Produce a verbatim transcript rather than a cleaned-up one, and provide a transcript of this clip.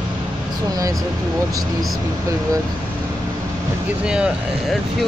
So nice to watch these people work. It gives me a, a few.